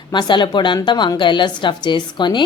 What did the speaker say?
మసాలా పొడి అంతా వంకాయలో స్టఫ్ చేసుకొని.